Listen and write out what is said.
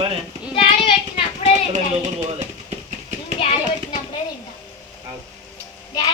Daddy పెట్టినప్పుడే తింటా. లోపల పోవాలి. నేను డాడీ పెట్టినప్పుడే తింటా. ఆగు. డాడీ.